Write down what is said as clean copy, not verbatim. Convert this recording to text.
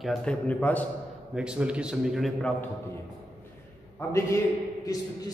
क्या थे अपने पास, मैक्सवेल की समीकरणें प्राप्त होती हैं। अब देखिए किस किस।